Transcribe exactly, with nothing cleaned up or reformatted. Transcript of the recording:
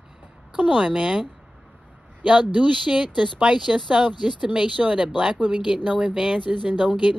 Come on, man. Y'all do shit to spite yourself just to make sure that black women get no advances and don't get